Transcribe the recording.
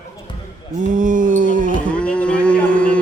우.